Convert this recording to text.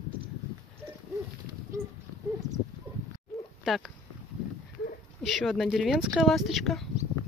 Так, еще одна деревенская ласточка.